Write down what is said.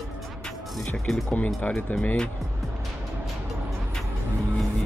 Deixa aquele comentário também. E